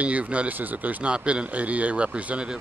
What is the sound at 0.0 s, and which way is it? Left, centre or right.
Speech, right.